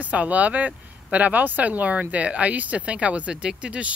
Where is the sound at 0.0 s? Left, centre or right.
Right.